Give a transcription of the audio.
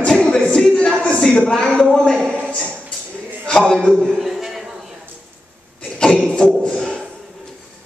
Continually, season after season, but I know a man, hallelujah, that came forth.